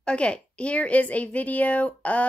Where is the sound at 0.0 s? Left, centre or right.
Centre.